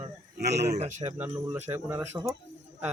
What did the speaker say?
ইমরান খান সাহেব, নান্নু মোল্লা সাহেব, ওনারা সহ।